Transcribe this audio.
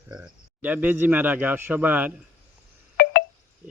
এটা বেজিমারা গাঁও সভার।